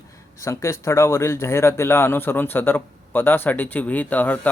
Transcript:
संकेतस्थळावरील जाहिरातीला अनुसरून सदर पदासाठीची विहित अर्हता.